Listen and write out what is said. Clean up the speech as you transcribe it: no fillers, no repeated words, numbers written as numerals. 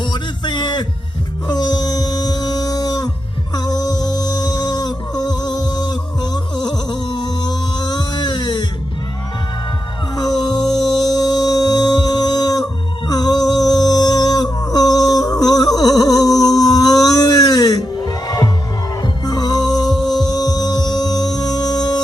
ที่สี่ โอ้ โอ้ โอ้ โอ้ โอ้ โอ้ โอ้ โอ้